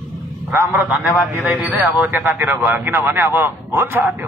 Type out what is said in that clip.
राम्रो धन्यवाद दिँदै दिँदै अब त्यतातिर गयो, किनभने अब हुन्छ त्यो।